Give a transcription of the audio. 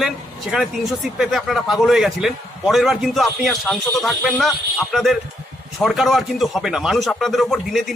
সেখানে 300 সিট পেতে আপনারা পাগল হয়ে গেছিলেন। পরের বার কিন্তু আপনি আর সাংসদও থাকবেন না, আপনাদের সরকারও আর কিন্তু হবে না। মানুষ আপনাদের ওপর দিনে দিনে।